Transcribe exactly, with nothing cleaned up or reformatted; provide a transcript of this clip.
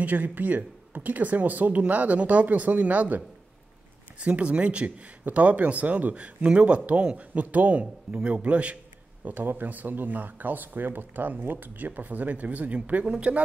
Gente arrepia? Por que que essa emoção do nada? Eu não estava pensando em nada. Simplesmente eu estava pensando no meu batom, no tom do meu blush. Eu estava pensando na calça que eu ia botar no outro dia para fazer a entrevista de emprego. Não tinha nada.